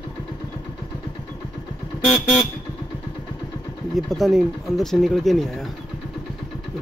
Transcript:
ये पता नहीं अंदर से निकल के नहीं आया।